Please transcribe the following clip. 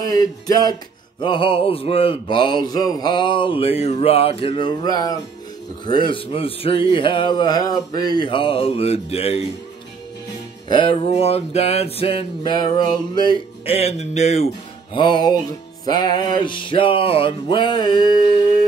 Deck the halls with boughs of holly, rocking around the Christmas tree. Have a happy holiday. Everyone dancing merrily in the new old-fashioned way.